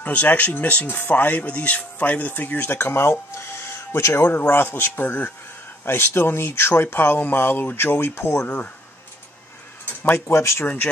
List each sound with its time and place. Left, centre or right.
0.0 s speech: left
4.3 s speech: left
5.9 s speech: left
8.5 s speech: left
9.8 s speech: left